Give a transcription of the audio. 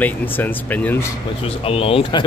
Eaten since Binion's, which was a long time.